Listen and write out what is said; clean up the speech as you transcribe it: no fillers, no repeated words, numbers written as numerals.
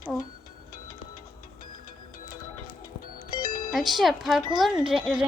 O. Arkadaşlar, parkurların.